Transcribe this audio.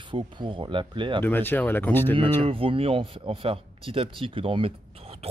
Faut pour la plaie. De matière, ouais, la quantité de matière. Vaut mieux en faire petit à petit que d'en mettre.